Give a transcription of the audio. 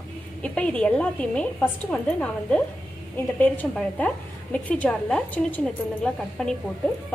இப்போ இது எல்லாத்தையுமே ஃபஸ்ட்டு வந்து நான் வந்து இந்த பேரிச்சம்பழத்தை மிக்சி ஜாரில் சின்ன சின்ன துண்டுங்களாக கட் பண்ணி போட்டு.